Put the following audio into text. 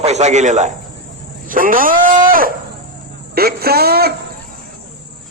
पैसा गेलेला आहे. सुंदर एक चाक.